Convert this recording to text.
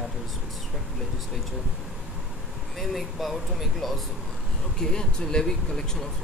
Matters with respect to legislature may make power to make laws. Okay, so levy collection of.